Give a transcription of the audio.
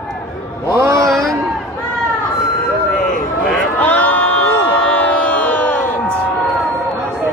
One. Oh!